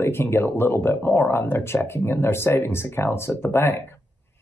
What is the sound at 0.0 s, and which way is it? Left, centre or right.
Speech, left.